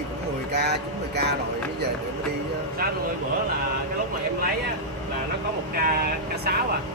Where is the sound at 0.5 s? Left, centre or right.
Right.